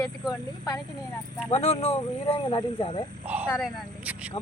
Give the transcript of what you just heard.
పెట్టుకోండి, పనికి నేను వస్తాను. మరి నువ్వు హీరోయిన్గా నటించాలి. సరేనండి.